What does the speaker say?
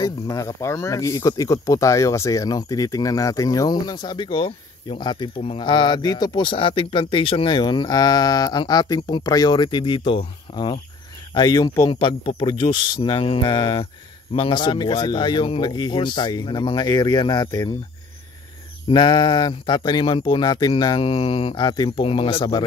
Mga ka-farmers, nag-iikot-ikot po tayo kasi ano, tinitingnan natin yung sabi ko, yung ating pong mga dito po sa ating plantation ngayon, ang ating pong priority dito ay yung pong pagpo-produce ng mga subwal. Kasi tayong naghihintay na mga area natin na tataniman po natin ng ating pong mga sabarin.